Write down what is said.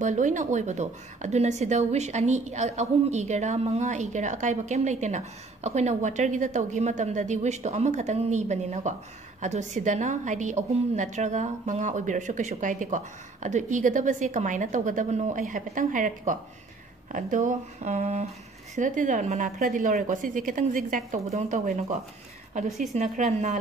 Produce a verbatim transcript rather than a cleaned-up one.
ꯂꯣꯏꯅ ꯑꯣꯏꯕꯗꯣ ꯑꯗꯨꯅ ꯁꯤꯗ ꯋꯤꯁ ꯑꯅꯤ ꯑꯍꯨꯝ ꯏꯒꯦꯔꯥ ꯃꯉꯥ ꯏꯒꯦꯔꯥ ꯑꯀꯥꯏꯕ ꯀꯩꯝ ꯂꯩꯇꯦꯅ ꯑꯩꯈꯣꯏꯅ ꯋꯥꯇꯔꯒꯤꯗ ꯇꯧꯈꯤꯕ ꯃꯇꯝꯗꯗꯤ ꯋꯤꯁꯇꯣ ꯑꯃꯈꯛꯇꯪ ꯅꯤꯕꯅꯤꯅꯀꯣ ꯑꯗꯣ ꯁꯤꯗꯅ ꯍꯥꯏꯗꯤ ꯑꯍꯨꯝ ꯅꯠꯇ꯭ꯔꯒ ꯃꯉꯥ ꯑꯣꯏꯕꯤꯔꯁꯨ ꯀꯩꯁꯨ ꯀꯥꯏꯗꯦꯀꯣ ꯑꯗꯣ ꯏꯒꯗꯕꯁꯦ ꯀꯃꯥꯏꯅ ꯇꯧꯒꯗꯕꯅꯣ ꯑꯩ ꯍꯥꯏꯐꯦꯠꯇꯪ ꯍꯥꯏꯔꯛꯀꯦꯀꯣ ꯑꯗꯣ ꯁꯤꯗ ꯇꯤꯖꯥꯔ ꯃꯅꯥ ꯈꯔꯗꯤ ꯂꯧꯔꯦꯀꯣ ꯁꯤꯁꯦ ꯈꯤꯇꯪ ꯖꯤꯛ ꯖꯦꯛ ꯇꯧꯕꯗꯧꯅ ꯇꯧꯋꯦꯅꯀꯣ ꯑꯗꯣ ꯁꯤꯁꯤꯅ ꯈꯔ ꯅꯥꯜ।